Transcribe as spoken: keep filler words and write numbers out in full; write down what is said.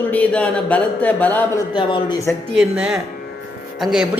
பலத்தை பலாபலத்தை அவளுடைய சக்தி என்ன, அங்கே எப்படி.